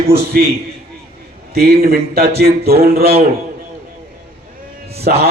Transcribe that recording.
कुस्ती 3 मिनिटाचे 2 राऊंड, 6.